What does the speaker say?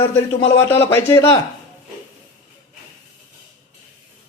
तरी तुम्हाला वाटायला पाहिजे ना.